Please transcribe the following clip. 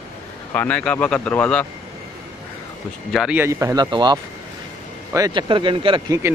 खाना काबा का दरवाज़ा तो जारी है जी, पहला तवाफ़। और ये चक्कर गिन के रखी।